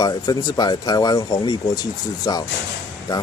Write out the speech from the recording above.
100%台湾宏利国际制造。然。